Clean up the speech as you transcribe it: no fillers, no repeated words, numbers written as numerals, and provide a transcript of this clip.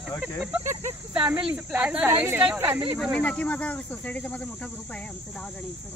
Family, family. मी नक्की, माझा सोसायटीचा माझा मोठा ग्रुप आहे आमचं 10 जणांचं.